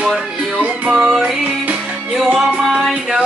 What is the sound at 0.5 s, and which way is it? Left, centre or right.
Music, right.